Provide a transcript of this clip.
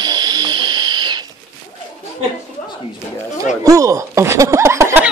Excuse me, guys. Sorry.